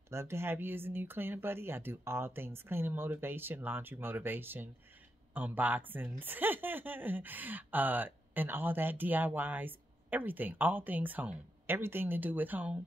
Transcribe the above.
Love to have you as a new cleaning buddy. I do all things cleaning motivation, laundry motivation, unboxings, and all that, DIYs, everything, all things home, everything to do with home.